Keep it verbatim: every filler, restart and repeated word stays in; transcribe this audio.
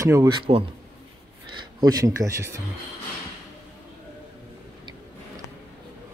Вишневый шпон. Очень качественно.